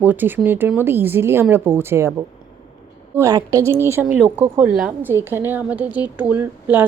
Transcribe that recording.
25 মিনিটের মধ্যে ইজিলি আমরা পৌঁছে যাব। তো একটা জিনিস আমি লক্ষ্য করলাম যে এখানে আমাদের যে টোল প্লাজা।